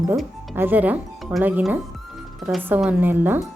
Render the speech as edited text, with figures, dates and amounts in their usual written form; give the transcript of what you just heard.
ಅದರ ಒಳಗಿನ ರಸವನ್ನೆಲ್ಲ.